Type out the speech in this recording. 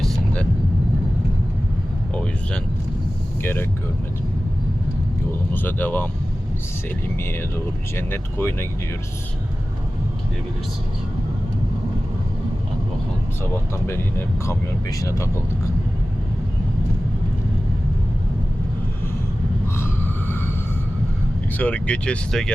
O yüzden gerek görmedim. Yolumuza devam. Selimiye'ye doğru Cennet Koyu'na gidiyoruz. Gidebilirsek. Hadi bakalım, sabahtan beri yine kamyon peşine takıldık. Bilgisayarın gecesi de.